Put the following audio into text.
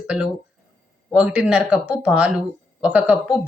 1.5 cup పాలు, 1 cup.